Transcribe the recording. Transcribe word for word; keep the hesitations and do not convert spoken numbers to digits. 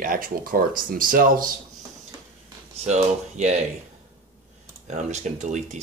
Actual carts themselves. So, yay. Now I'm just gonna delete these.